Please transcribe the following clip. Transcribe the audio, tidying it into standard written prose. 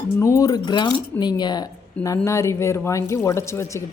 100 gram நீங்கள் நன்னாரி வேர் வாங்கி உடச்சி வச்சுக்கிட்டு.